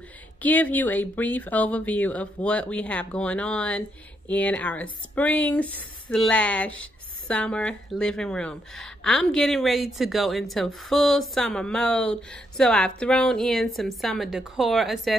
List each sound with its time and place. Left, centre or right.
0.4 s speech: centre